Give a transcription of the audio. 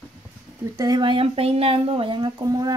Que ustedes vayan peinando, vayan acomodando.